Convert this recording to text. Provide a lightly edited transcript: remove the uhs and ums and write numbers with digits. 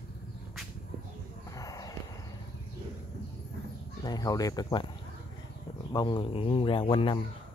Đây hậu đẹp được các bạn, bông cũng ra quanh năm.